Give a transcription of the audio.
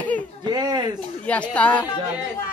Yes! Yasta.